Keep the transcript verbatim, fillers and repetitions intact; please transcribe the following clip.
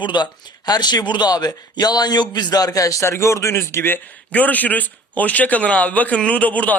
Burada. Her şey burada abi. Yalan yok bizde arkadaşlar. Gördüğünüz gibi. Görüşürüz. Hoşça kalın abi. Bakın Lu da burada.